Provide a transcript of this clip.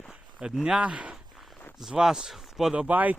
дня. З вас вподобайки.